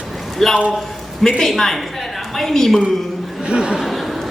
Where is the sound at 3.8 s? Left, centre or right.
Centre.